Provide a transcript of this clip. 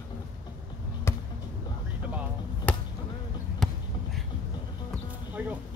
Read the ball. I go.